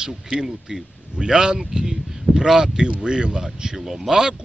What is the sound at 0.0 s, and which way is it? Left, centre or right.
Speech, centre.